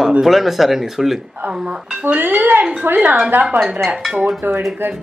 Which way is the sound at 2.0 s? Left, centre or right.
Right.